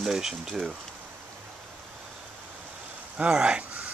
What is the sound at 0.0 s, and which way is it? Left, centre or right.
Speech, centre.